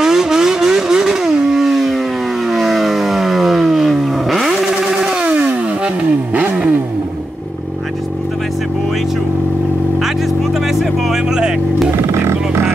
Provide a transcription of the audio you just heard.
A disputa vai ser boa, hein, tio? A disputa vai ser boa, hein, moleque? Tem que colocar